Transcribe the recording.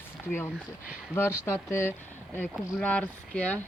Ekscytujący. Warsztaty kuglarskie.